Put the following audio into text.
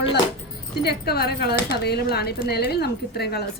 ഉള്ളത്. ഇതിന്റെയൊക്കെ വേറെ കളേഴ്സ് അവൈലബിൾ ആണ്. ഇപ്പം നിലവിൽ നമുക്ക് ഇത്രയും കളേഴ്സ്.